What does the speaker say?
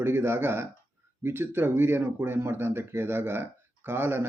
ತೊಡಗಿದಾಗ ವಿಚಿತ್ರ ವೀರ್ಯನು ಕೂಡ ಏನು ಮಾಡ್ತಾನೆ ಅಂತ ಕೇಳಿದಾಗ ಕಾಲನ.